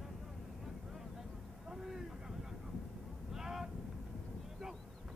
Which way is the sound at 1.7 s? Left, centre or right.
Centre.